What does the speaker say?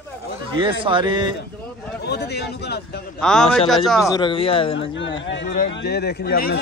ये सारे। हाँ भाई। माशाल्लाह जी। चाचा। बुजुर्ग भी आए दे ने जी। बुजुर्ग, ये देखें जी अपने।